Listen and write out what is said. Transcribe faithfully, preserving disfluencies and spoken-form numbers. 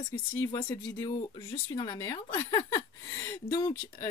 Parce que s'il voit cette vidéo, je suis dans la merde. Donc, euh,